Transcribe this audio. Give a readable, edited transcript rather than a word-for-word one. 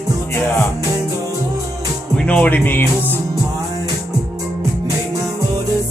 Yeah. We know what he means.